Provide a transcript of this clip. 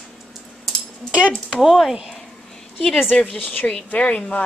Good boy. He deserves his treat very much.